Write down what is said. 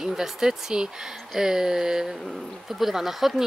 Inwestycji wybudowano chodnik.